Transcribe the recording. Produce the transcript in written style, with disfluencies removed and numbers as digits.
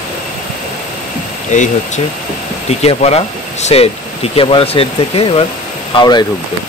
এই হচ্ছে Tikiapara shade, Tikiapara shade থেকে এবার হাওড়ায় ঢুকবে।